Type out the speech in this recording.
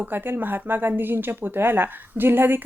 चौकातील महात्मा गांधीजींच्या पुतळ्याला जिल्हाधिकारी.